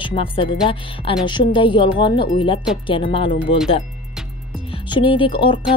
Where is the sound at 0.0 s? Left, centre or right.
Left.